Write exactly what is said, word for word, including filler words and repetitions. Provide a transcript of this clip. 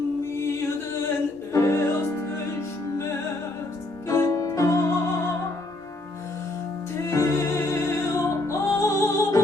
Mir den ersten Schmerz getan, der.